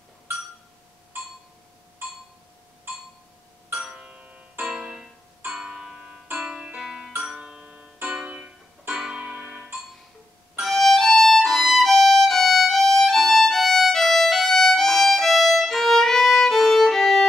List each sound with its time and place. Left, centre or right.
3.7 s music: centre
8.9 s music: centre
9.2 s music: centre
10.6 s violin: centre